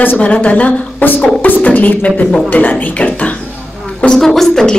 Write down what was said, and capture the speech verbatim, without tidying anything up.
सुब्हाना ताला उसको उस तकलीफ में फिर मुब्तला नहीं करता, उसको उस तकलीफ।